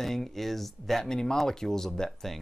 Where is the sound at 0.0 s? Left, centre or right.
Centre.